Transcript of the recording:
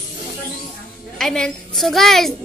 I mean, so guys.